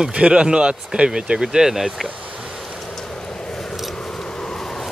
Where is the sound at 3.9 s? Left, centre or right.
Left.